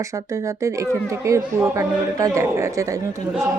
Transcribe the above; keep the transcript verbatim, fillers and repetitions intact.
সাথে সাথে এখান থেকে পুরো কার্নিভালটা দেখা যাচ্ছে, তাই জন্য তোমাদের সঙ্গে।